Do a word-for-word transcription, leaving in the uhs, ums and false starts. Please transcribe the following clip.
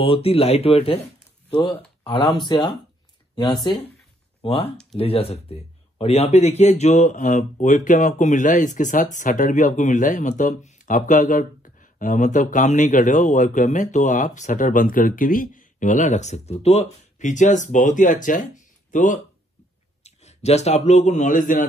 बहुत ही light weight है, तो आराम से आप यहाँ से वहाँ ले जा सकते हैं। और यहाँ पे देखिए जो वेबकैम आपको मिल रहा है इसके साथ शटर भी आपको मिल रहा है। मतलब आपका अगर आ, मतलब काम नहीं कर रहे हो वेबकैम में तो आप शटर बंद करके भी ये वाला रख सकते हो। तो फीचर्स बहुत ही अच्छा है। तो जस्ट आप लोगों को नॉलेज देना।